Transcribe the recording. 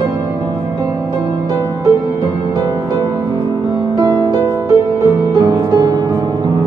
(no speech)